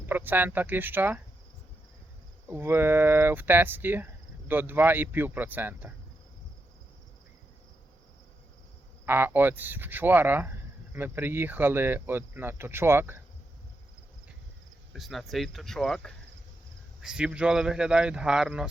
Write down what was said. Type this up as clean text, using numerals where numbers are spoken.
Процента кліща в тесті до 2,5%. А от вчора ми приїхали от на точок. Ось на цей точок. Всі бджоли виглядають гарно.